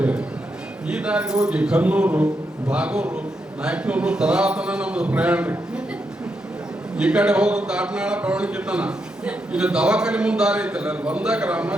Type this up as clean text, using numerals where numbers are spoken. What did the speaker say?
ಈ ದಾರಿಗೆ ಹೋಗಿ ಕನ್ನೂರು, ಬಾಗೂರು, ನಾಯಕನೂರು ತರಾತನ ನಮ್ಮದು ಪ್ರಯಾಣ ರೀ. ಈ ಕಡೆ ಹೋದ್ರೆ ದಾಟ್ನಾಳ, ಬೆಳವಣಿಗೆ ತನ. ಇಲ್ಲಿ ದವಾಖಾನೆ ಮುಂದೆ ದಾರಿ ಐತಲ್ಲ, ಅಲ್ಲಿ ಒಂದ ಗ್ರಾಮ.